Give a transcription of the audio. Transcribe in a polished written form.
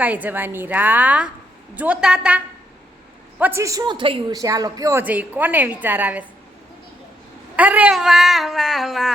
જવાની રાહ જોતા હતા. પછી શું થયું છે? હાલો, કયો જઈ, કોને વિચાર આવે છે? અરે વાહ વાહ વાહ.